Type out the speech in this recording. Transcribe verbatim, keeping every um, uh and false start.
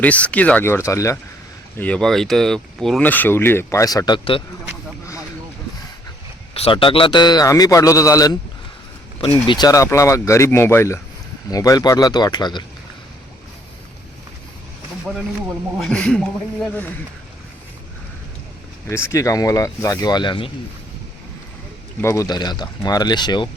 Risky जागेवर चालल्या. हे बघा, इथं पूर्ण शेवली आहे. पाय सटकतं. सटकला तर आम्ही पाडलो तर चालेल, पण बिचारा आपला गरीब मोबाईल मोबाईल पाडला तर वाट लागेल. आपण परत निघू बोल, मोबाईल मोबाईल निघायचं नाही. रिस्की कामवाला जागेवर आले आम्ही. बघू तरी आता मारले शेव.